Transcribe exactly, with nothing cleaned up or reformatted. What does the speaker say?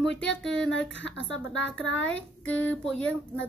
មួយទៀតគឺនៅសប្តាហ៍ក្រោយគឺពួកយើងនៅ។